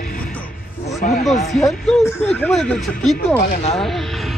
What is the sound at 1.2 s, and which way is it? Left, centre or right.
A man's voice, centre.